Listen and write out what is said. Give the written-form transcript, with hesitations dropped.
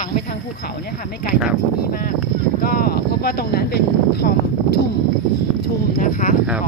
ไปทางภูเขาเนี่ยค่ะไม่ไกลจากที่นี่มาก ก็พบว่าตรงนั้นเป็น tomb นะคะ ครับ